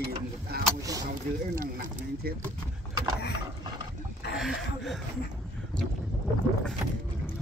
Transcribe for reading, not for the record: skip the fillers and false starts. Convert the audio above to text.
Một ao, ao dưới nặng nặng anh chết.